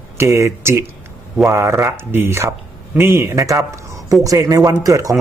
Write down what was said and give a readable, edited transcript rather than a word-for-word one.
เกจิ วารดีครับ นี่นะครับปลุกเสกในวันเกิดของ